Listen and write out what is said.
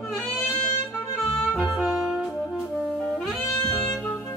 (no speech)